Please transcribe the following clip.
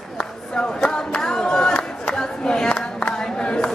So from now on, it's just me and my.